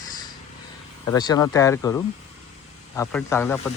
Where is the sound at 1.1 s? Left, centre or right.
Centre.